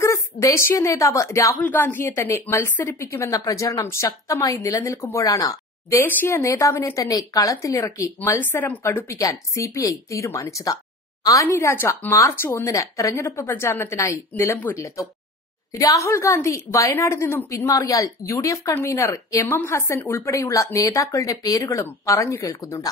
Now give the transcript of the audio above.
കോൺഗ്രസ് ദേശീയ നേതാവ് രാഹുൽ ഗാന്ധിയെ തന്നെ മത്സരിപ്പിക്കുമെന്ന പ്രചരണം ശക്തമായി നിലനിൽക്കുമ്പോഴാണ് ദേശീയ നേതാവിനെ തന്നെ കളത്തിലിറക്കി മത്സരം കടുപ്പിക്കാൻ സിപിഐ തീരുമാനിച്ചത്. ആനി രാജ മാർച്ച് 1-ന് തെരഞ്ഞെടുപ്പ് പ്രചാരണത്തിനായി നിലമ്പൂരിലെത്തും. രാഹുൽ ഗാന്ധി വയനാട് നിന്നും പിന്മാറിയാൽ UDF convener MM Hasan ഉൾപ്പെടെയുള്ള നേതാക്കളുടെ പേരുകളും പറഞ്ഞു കേൾക്കുന്നുണ്ട്.